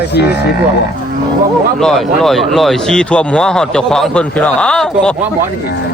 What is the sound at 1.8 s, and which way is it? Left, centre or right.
Speech, centre.